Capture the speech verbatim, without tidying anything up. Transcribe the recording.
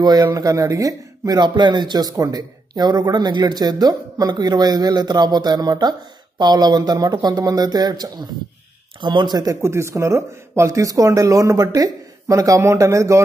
విఓఎల్ని కానీ అడిగి మీరు అప్లై అనేది చేసుకోండి. ఎవరు కూడా నెగ్లెక్ట్ చేయొద్దు. మనకు ఇరవై ఐదు వేలు అయితే రాబోతాయి అనమాట, పావులా వంతు అనమాట. కొంతమంది అయితే అమౌంట్స్ అయితే ఎక్కువ తీసుకున్నారు. వాళ్ళు తీసుకోండే లోన్ బట్టి మనకు అమౌంట్ అనేది గవర్నమెంట్.